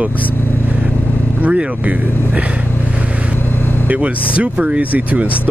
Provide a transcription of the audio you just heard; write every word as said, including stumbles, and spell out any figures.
Looks real good. It was super easy to install.